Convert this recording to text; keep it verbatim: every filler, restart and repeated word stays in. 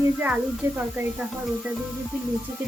যে আলুর যে তরকারিটা হয় ওটা দিয়ে কিন্তু লুচিকে।